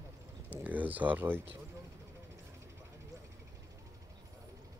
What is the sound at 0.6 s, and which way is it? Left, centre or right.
Speech, right.